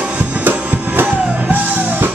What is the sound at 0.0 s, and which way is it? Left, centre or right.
Music, right.